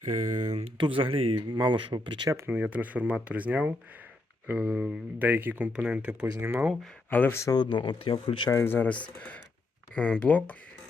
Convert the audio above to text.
Тут взагалі мало що причеплено, я трансформатор зняв, деякі компоненти познімав, але все одно, от я включаю зараз блок.